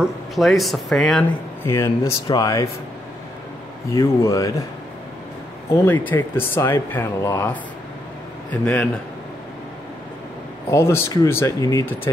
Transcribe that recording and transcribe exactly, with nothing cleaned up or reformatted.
Place a fan in this drive, you would only take the side panel off, and then all the screws that you need to take.